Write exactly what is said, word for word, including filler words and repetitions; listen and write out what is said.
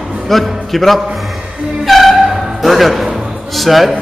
Good. Keep it up. Very good. Set.